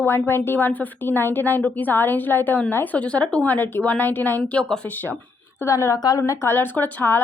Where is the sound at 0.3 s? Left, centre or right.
Left; by 3.4 s centre.